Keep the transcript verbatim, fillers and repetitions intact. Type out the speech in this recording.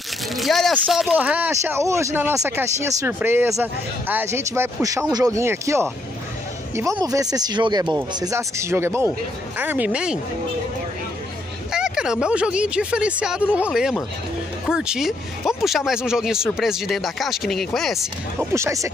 E olha só, borracha, hoje na nossa caixinha surpresa, a gente vai puxar um joguinho aqui, ó. E vamos ver se esse jogo é bom. Vocês acham que esse jogo é bom? Army Man? É, caramba, é um joguinho diferenciado no rolê, mano. Curti. Vamos puxar mais um joguinho surpresa de dentro da caixa que ninguém conhece? Vamos puxar esse aqui.